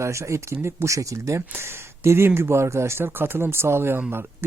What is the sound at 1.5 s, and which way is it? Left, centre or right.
Speech, right.